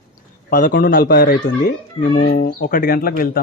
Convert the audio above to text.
11:46 అవుతుంది. మేము 1 గంటలకు వెళ్తాం.